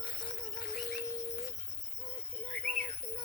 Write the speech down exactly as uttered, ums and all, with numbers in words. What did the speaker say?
బండి.